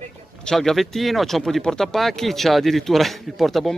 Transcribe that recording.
C'ha il gavettino, c'ha un po' di portapacchi, c'ha addirittura il portabombaglio.